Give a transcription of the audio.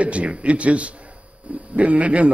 It is, you know.